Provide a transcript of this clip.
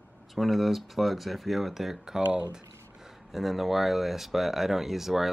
It's one of those plugs, I forget what they're called. And then the wireless, but I don't use the wireless.